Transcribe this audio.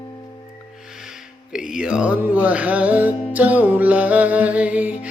ก็ย้อนว่าฮักเจ้าหลาย